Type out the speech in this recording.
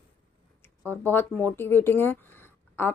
और बहुत मोटिवेटिंग है। आप।